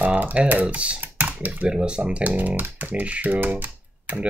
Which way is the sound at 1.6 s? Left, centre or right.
Centre.